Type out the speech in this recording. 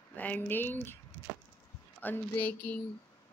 Mending, unbreaking.